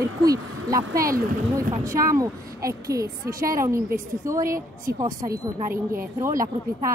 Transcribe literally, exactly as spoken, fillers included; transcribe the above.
Per cui l'appello che noi facciamo è che se c'era un investitore si possa ritornare indietro, la proprietà.